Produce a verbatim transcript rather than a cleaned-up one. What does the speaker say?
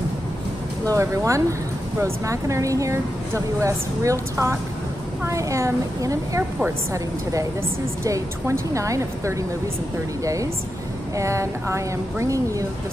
Hello everyone, Rose McInerny here, W S Real Talk. I am in an airport setting today. This is day twenty-nine of thirty movies in thirty days, and I am bringing you the